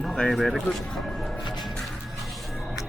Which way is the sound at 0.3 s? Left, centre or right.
Centre.